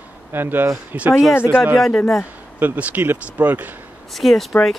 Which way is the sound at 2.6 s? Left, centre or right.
Right.